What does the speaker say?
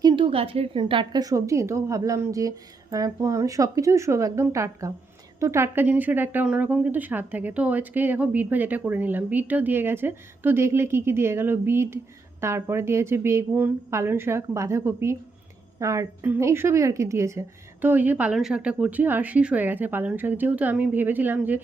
কিন্তু গাছের টাটকা সবজি তো ভাবলাম যে সব কিছুই একদম টাটকা। তো টাটকা জিনিসের একটা অন্যরকম কিন্তু স্বাদ থাকে। তো আজকে দেখো বিট ভাজাটা করে নিলাম, বিটটাও দিয়ে গেছে। তো দেখলে কী কী দিয়ে গেল, বিট, তারপরে দিয়েছে বেগুন, পালং শাক, বাঁধাকপি, আর এইসবই আর কি দিয়েছে। তো ওই যে পালং শাকটা করছি, আর শীষ হয়ে গেছে পালং শাক। যেহেতু আমি ভেবেছিলাম যে।